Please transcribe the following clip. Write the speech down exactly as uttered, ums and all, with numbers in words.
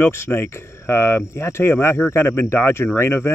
Milk snake. Uh, yeah, I tell you, I'm out here kind of been dodging rain events.